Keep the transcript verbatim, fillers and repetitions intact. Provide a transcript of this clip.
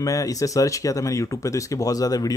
मैं इसे सर्च किया था मैंने यूट्यूब पे, तो इसके बहुत ज़्यादा वीडियो।